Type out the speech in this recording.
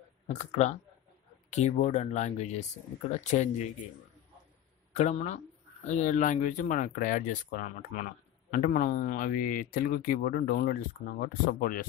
ఇక్కడ keyboard and languages, ఇక్కడ change keyboard, ఇక్కడ మనం లాంగ్వేజ్ మనం ఇక్కడ యాడ్ చేసుకోవాలన్నమాట. మనం అంటే మనం అవి తెలుగు కీబోర్డు డౌన్లోడ్ చేసుకున్నాం కాబట్టి సపోర్ట్ చేస్తాం.